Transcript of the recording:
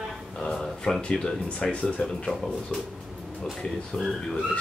Front teeth, the incisors haven't dropped out also. Okay, so we will.